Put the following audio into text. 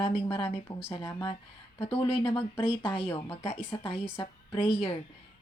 Maraming marami pong salamat. Patuloy na mag-pray tayo, magkaisa tayo sa prayer.